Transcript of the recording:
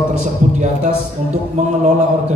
Tersebut di atas untuk mengelola.